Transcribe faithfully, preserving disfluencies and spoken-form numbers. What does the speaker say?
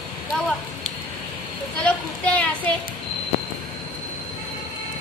क्या हुआ? तो चलो कूदते हैं यहाँ से।